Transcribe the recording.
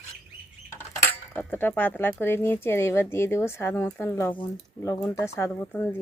কতটা পাতলা করে নিয়েছি। আর এবার দিয়ে দেবো স্বাদ মতন লবণ। লবণটা স্বাদ মতন।